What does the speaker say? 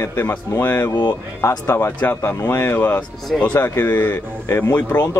Temas nuevos, hasta bachata nuevas. Sí. O sea que muy pronto.